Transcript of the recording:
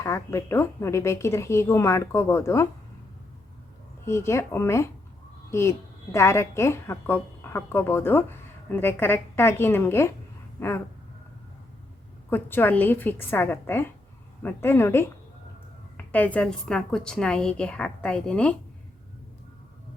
ಹಾಕಿಬಿಟ್ಟು ನೋಡಿ, ಬೇಕಿದ್ರೆ ಹೀಗೂ ಮಾಡ್ಕೋಬೋದು. ಹೀಗೆ ಒಮ್ಮೆ ಈ ದಾರಕ್ಕೆ ಹಾಕ್ಕೋಬೋದು. ಅಂದರೆ ಕರೆಕ್ಟಾಗಿ ನಮಗೆ ಕುಚ್ಚು ಅಲ್ಲಿ ಫಿಕ್ಸ್ ಆಗುತ್ತೆ. ಮತ್ತು ನೋಡಿ, ಟೆಸಲ್ಸ್ನ ಕುಚ್ಚನ್ನ ಹೀಗೆ ಹಾಕ್ತಾಯಿದ್ದೀನಿ.